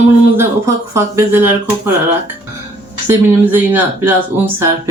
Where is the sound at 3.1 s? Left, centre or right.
Centre.